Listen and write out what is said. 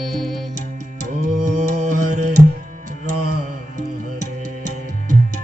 ओ हरे राम हरे।